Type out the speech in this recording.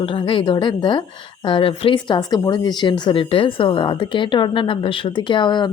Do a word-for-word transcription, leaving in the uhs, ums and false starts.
சொல்கிறாங்க, இதோட இந்த ஃப்ரீஸ் டாஸ்க்கு முடிஞ்சிச்சுன்னு சொல்லிட்டு. ஸோ அது கேட்ட உடனே நம்ம ஸ்ருதிகாவை.